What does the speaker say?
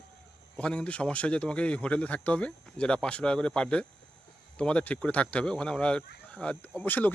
ওখানে কিন্তু সমস্যা যে তোমাকে এই হোটেলে থাকতে হবে, যেটা 500 টাকা করে পার ডে তোমাদের ঠিক করে থাকতে হবে ওখানে। আমরা অবশ্যই।